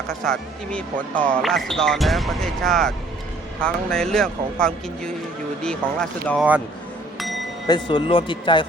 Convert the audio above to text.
ากษัตริย์ที่มีผลต่อราษฎรและประเทศชาติ ทั้งในเรื่องของความกินอยู่ดีของราษฎร เป็นศูนย์รวมจิตใจ